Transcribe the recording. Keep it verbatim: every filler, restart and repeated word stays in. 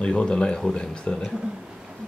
You hold the light, I hold the hamster. There.